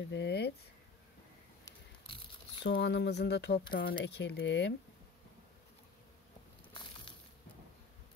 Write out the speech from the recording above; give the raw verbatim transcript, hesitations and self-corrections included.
Evet. Soğanımızın da toprağını ekelim.